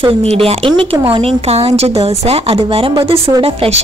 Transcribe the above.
Media. இன்றைக்கி morning காஞ்ச தோசை, அது வரும்போது சூடாக ஃப்ரெஷ்.